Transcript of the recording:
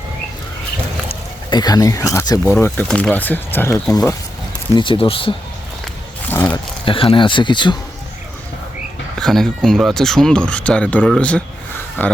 এখানে আছে বড় একটা কুমড়া আছে, চারের কুমড়া নিচে ধরছে। আর এখানে আছে কিছু, এখানে কুমড়া আছে সুন্দর চারে ধরে রয়েছে। আর